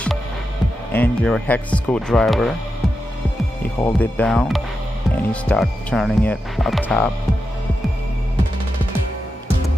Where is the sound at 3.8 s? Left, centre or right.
Centre.